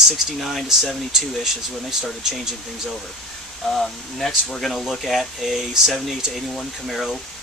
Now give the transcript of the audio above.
69 to 72-ish is when they started changing things over. Next, we're going to look at a 70 to 81 Camaro.